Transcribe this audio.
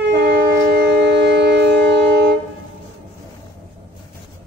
(no speech)